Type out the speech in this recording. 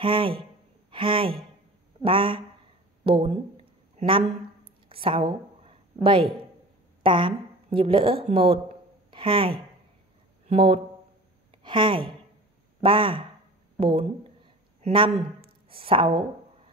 2, 2, 3, 4, 5, 6, 7, 8. Nhịp lỡ 1, 2, 1, 2, 3, 4, 5, 6.